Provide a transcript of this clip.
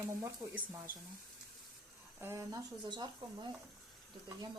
Моркву і смажимо. Нашу зажарку ми додаємо.